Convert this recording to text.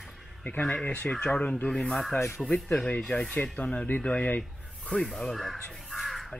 এখানে এসে চরণ ধুলি মাথায় পবিত্র হয়ে যায়, চেতনা হৃদয়ে খুবই ভালো লাগছে।